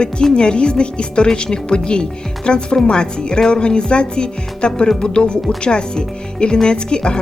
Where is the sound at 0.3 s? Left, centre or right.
Left.